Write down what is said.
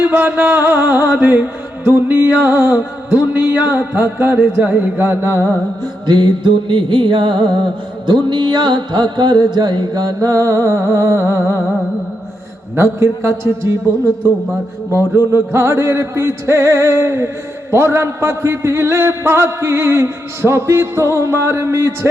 দিবানা রে দুনিয়া, দুনিয়া থাকার জায়গা না রে দুনিয়া, দুনিয়া থাকার জায়গা না। নাকের কাছে জীবন তোমার, মরণ ঘাড়ের পিছে, পরাণ পাখি দিলে পাখি সবই তোমার মিছে।